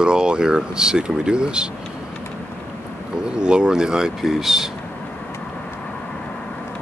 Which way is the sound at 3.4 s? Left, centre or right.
Centre.